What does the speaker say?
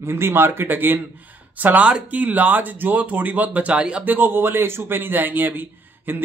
Hindi market again. Salaar की लाज जो थोड़ी बहुत बचा रही, अब देखो वो वाले इशू पे नहीं जाएंगे अभी, हिंदी।